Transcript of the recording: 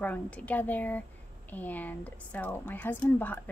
Growing together. And so my husband bought